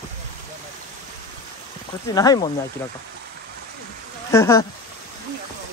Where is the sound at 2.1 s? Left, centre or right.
Centre.